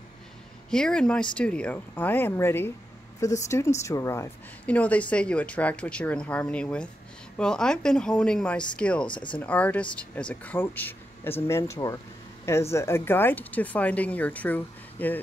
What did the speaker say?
Here in my studio, I am ready for the students to arrive. You know, they say you attract what you're in harmony with. Well, I've been honing my skills as an artist, as a coach, as a mentor, as a guide to finding your true